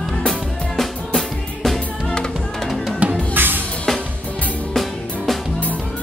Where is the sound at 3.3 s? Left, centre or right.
Right.